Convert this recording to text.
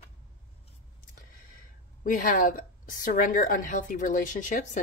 We have surrender unhealthy relationships.